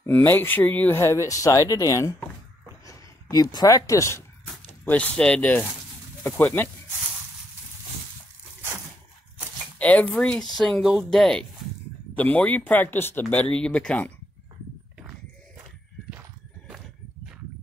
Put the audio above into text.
Make sure you have it sighted in. You practice with said equipment every single day. The more you practice, the better you become.